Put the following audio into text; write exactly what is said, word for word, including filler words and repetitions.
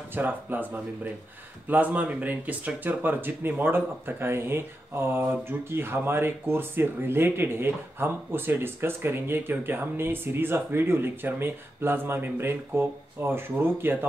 Structure of plasma membrane. Plasma membrane के structure पर जितने मॉडल अब तक आए हैं जो कि हमारे कोर्स से रिलेटेड है, हम उसे डिस्कस करेंगे, क्योंकि हमने series of video lecture में प्लाज्मा मेम्ब्रेन को शुरू किया था।